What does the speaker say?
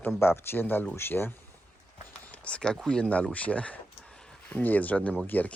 Tą babcię na lusie. Wskakuje na lusie. Nie jest żadnym ogierkiem.